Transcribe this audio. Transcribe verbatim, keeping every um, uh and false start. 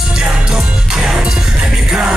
Студенту Кент, эмигрант.